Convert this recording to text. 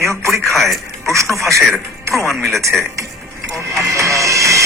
নিয়োগ পরীক্ষায় প্রশ্ন ফাঁসের প্রমাণ মিলেছে।